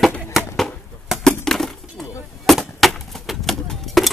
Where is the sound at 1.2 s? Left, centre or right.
Centre.